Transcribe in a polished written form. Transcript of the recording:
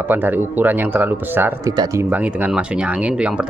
Dari ukuran yang terlalu besar, tidak diimbangi dengan masuknya angin, itu yang pertama.